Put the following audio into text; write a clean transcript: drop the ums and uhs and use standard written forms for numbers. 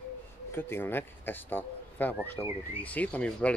Kötélnek ezt a felvastagodott részét, amiben bele